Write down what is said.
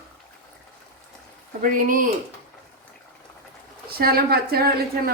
അപ്പോഴിനി ശകലം പച്ച വെളിച്ചെണ്ണ.